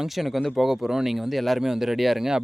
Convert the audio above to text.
ஃபங்க்ஷனுக்கு வந்து போக போகிறோம், நீங்கள் வந்து எல்லாருமே வந்து ரெடியாக இருங்க.